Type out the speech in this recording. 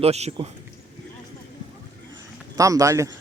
Дощику. Там далі.